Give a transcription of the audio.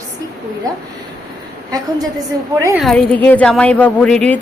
কইরা এখন যেতেছে উপরে। আর এদিকে জামাই বাবু রেডি।